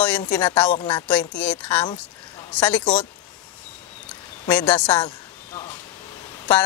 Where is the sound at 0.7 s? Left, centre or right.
Centre.